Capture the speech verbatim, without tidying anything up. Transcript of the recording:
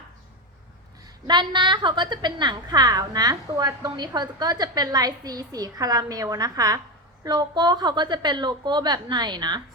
ด้านหน้าเขาก็จะเป็นหนังขาวนะ ตัวตรงนี้เขาก็จะเป็นลายซีสีคาราเมลนะคะ โลโก้เขาก็จะเป็นโลโก้แบบไหนนะ